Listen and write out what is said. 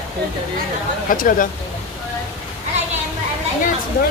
같이 가자.